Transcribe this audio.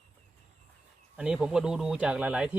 อันนี้ผมก็ดูจากหลาย ๆ ที่